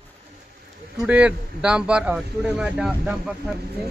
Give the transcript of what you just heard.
Today dumper, today my dumper servicing.